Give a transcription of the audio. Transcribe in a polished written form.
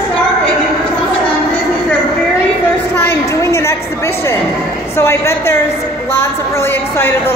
Starting, and for some of them, this is their very first time doing an exhibition. So I bet there's lots of really excited little